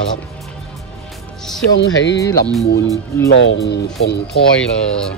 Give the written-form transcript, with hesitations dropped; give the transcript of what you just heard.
啦，雙喜臨門龍鳳胎啦。